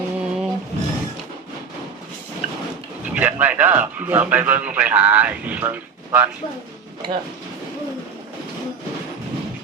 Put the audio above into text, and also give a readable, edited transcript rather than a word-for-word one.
ม เขียนไว้เด้อเอาไปเบิ่งไปหาไอ้นี่เบิ่งก่อน ค่ะ